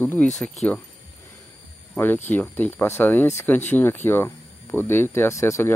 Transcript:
Tudo isso aqui, ó. Olha aqui, ó. Tem que passar nesse cantinho aqui, ó. Poder ter acesso ali.